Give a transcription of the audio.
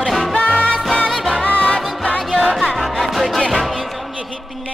Rise, Sally, rise and dry your eyes. Put your hands on your hip and